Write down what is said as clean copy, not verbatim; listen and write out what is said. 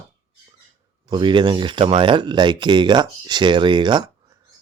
അപ്പോൾ വീഡിയോ നിങ്ങൾക്ക് ഇഷ്ടമായാൽ ലൈക്ക് ചെയ്യുക, ഷെയർ ചെയ്യുക.